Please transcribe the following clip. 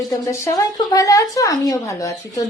তোমরা সবাই খুব ভালো আছো, আমিও ভালো আছি। তো।